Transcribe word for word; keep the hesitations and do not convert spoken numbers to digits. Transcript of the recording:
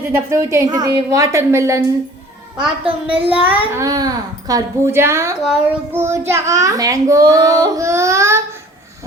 Fruit ఏంటిది? Water melon. Watermelon. కర్బూజా. కర్బూజా. మ్యాంగో. Mango.